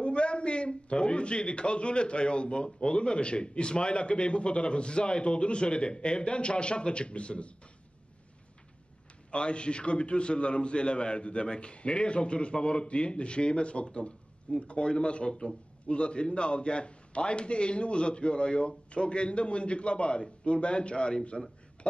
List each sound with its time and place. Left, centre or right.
0.0 s a man's voice: left
9.3 s a man's voice: left